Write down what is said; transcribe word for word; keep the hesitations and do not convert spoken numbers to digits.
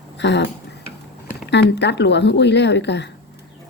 ครับ อันตัดหลัวให้อุ้ยแล้วอีกอะ